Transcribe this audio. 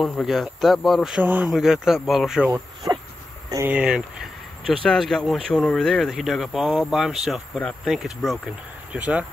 We got that bottle showing, we got that bottle showing. And Josiah's got one showing over there that he dug up all by himself, but I think it's broken. Josiah?